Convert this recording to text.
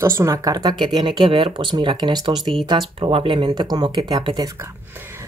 Es una carta que tiene que ver, pues mira, que en estos días probablemente como que te apetezca.